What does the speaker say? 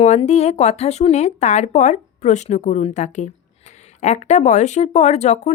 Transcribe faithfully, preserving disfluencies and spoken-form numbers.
মন দিয়ে কথা শুনে তারপর প্রশ্ন করুন তাকে। একটা বয়সের পর যখন।